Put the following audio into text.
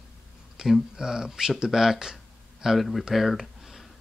Shipped it back, had it repaired.